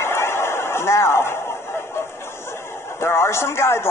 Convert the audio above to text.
Now, there are some guidelines.